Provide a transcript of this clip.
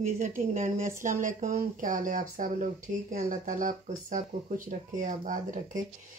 Visit England में अस्सलाम वालेकुम, क्या हाल है? आप सब लोग ठीक हैं? अल्लाह ताला आपको सबको खुश रखे, आबाद रखे।